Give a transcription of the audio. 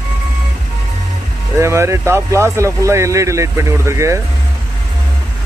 அதே மாதிரி டாப் கிளாஸில் ஃபுல்லாக எல்இடி லைட் பண்ணி கொடுத்துருக்கு.